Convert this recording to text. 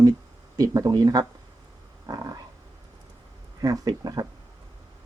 มีติดมาตรงนี้นะครับ50นะครับ